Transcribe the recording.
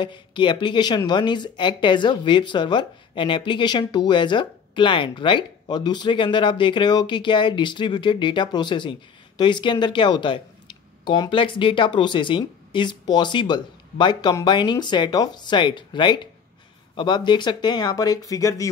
कि application 1 is act as a web server and application 2 as a client, right. और दूसरे के अंदर आप देख रहे हो कि क्या है, distributed data processing. तो इसके अंदर क्या होता है, complex data processing is possible by combining set of site, right. अब आप देख सकते हैं यहाँ पर एक फिगर दी।